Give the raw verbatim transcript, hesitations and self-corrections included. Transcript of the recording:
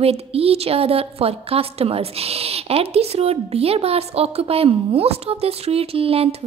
With each other for customers. At this road, beer bars occupy most of the street length.